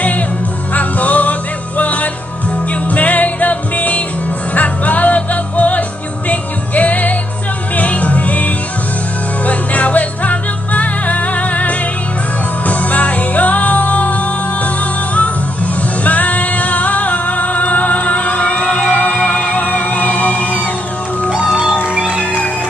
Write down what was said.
I'm more than what you made of me. I follow the voice you think you gave to me. But now it's time to find my own, my own.